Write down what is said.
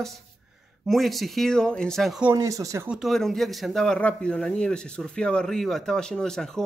Muy exigido en zanjones, o sea, justo era un día que se andaba rápido en la nieve, se surfeaba arriba, estaba lleno de zanjones.